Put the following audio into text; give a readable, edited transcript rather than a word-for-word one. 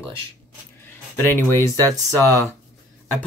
English. But anyways, that's I put